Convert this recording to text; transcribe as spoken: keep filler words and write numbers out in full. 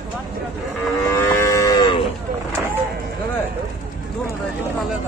(no speech)